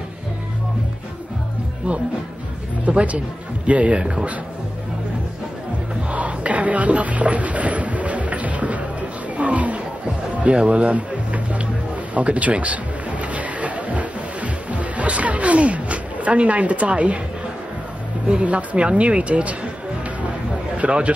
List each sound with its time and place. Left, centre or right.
2.8 s speech: right
6.0 s music: right
9.4 s a sound: right
10.3 s music: right
12.1 s a sound: right
18.4 s speech: right
20.8 s speech: right